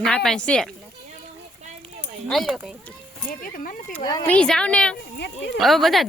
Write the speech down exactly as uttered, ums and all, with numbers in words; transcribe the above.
મારા પાસે છે. પી જાવ ને હવે બધા.